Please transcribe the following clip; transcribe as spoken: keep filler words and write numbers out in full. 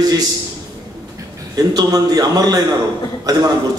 చేసి ఎంతోమంది అమరులైనారు, అది మనం గుర్తు.